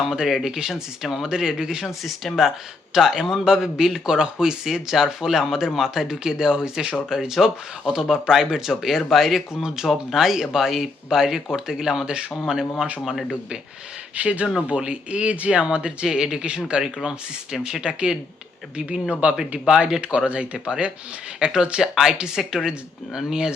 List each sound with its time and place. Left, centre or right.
0.0 s speech: centre
1.3 s speech: centre
2.0 s speech: centre
12.0 s speech: right
14.2 s speech: right
16.0 s speech: centre